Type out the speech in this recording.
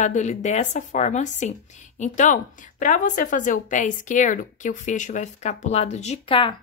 Ele dessa forma assim. Então, pra você fazer o pé esquerdo, que o fecho vai ficar pro lado de cá.